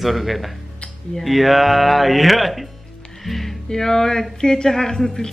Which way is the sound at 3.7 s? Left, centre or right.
Centre.